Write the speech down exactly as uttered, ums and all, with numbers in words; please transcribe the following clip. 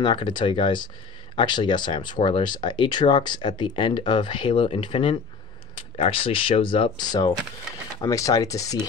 Not going to tell you guys. Actually, yes, I am. Spoilers. Uh, Atriox at the end of Halo Infinite actually shows up, so I'm excited to see